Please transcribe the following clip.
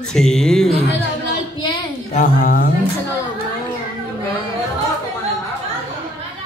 Sí. No me dobló el pie. Ajá. No se lo dobló.